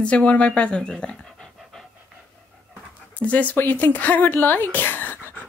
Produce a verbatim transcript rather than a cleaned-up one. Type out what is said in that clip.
Is it one of my presents, is it? Is this what you think I would like?